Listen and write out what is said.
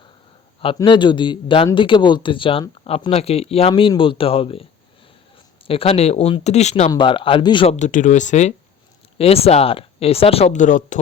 আপনি যদি ডান দিকে বলতে চান, আপনাকে ইয়ামিন বলতে হবে। এখানে 29 নাম্বার আরবি শব্দটি রয়েছে এসআর। এসআর শব্দের অর্থ।